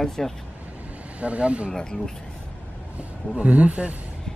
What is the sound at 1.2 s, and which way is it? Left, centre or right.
Speech, right.